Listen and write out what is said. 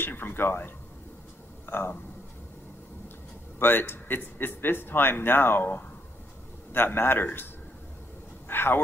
From God. But it's this time now that matters. How